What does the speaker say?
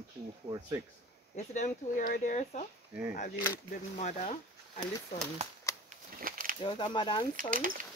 2, 4, 6. You see them two here there, sir? Yeah. And the mother and the son. There was a mother and son.